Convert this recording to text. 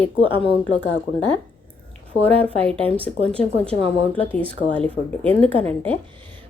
ఎక్కువ అమౌంట్లో కాకుండా 4 or 5 times కొంచెం కొంచెం అమౌంట్లో తీసుకోవాలి ఫుడ్. ఎందుకనంటే